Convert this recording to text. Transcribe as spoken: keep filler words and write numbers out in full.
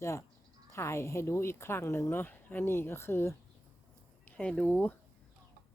จะถ่ายให้ดูอีกครั้งหนึ่งเนาะอันนี้ก็คือ ให้ดู